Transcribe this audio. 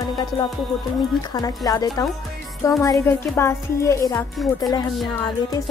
मैंने कहा चलो आपको होटल में ही खाना खिला देता हूँ। तो हमारे घर के पास ही ये इराकी होटल है, हम यहाँ आ गए थे।